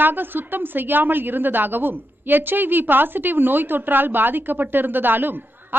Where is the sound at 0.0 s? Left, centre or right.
Right.